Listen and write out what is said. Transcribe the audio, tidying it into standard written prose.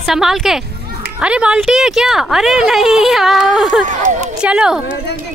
संभाल के। अरे बाल्टी है क्या? अरे नहीं यार, चलो।